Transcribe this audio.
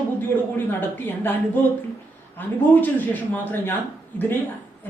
ബുദ്ധിയോടുകൂടി നടത്തി എന്റെ അനുഭവത്തിൽ അനുഭവിച്ചതിന് ശേഷം മാത്രമേ ഞാൻ ഇതിനെ.